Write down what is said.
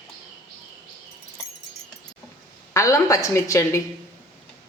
అల్లం పచ్చిమిర్చి అండి.